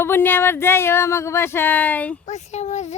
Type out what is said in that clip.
বুন্নি আবার যাইও আমাকে বাসায়।